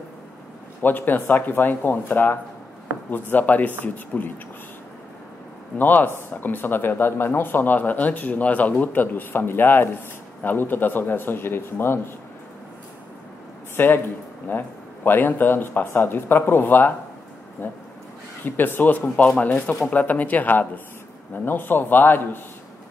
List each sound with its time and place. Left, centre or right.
0.8 s speech: left
5.8 s speech: left
13.7 s speech: left
18.4 s speech: left